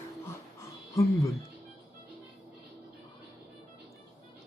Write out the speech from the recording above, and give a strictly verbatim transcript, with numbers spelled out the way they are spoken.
흥분.